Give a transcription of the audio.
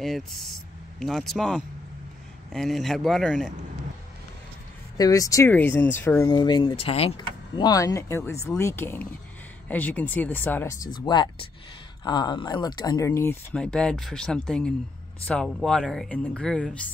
It's not small, and it had water in it. There was two reasons for removing the tank. One, it was leaking. As you can see, the sawdust is wet. I looked underneath my bed for something and saw water in the grooves.